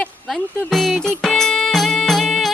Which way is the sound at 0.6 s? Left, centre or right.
Centre.